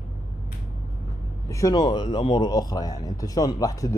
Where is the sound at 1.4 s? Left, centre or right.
Centre.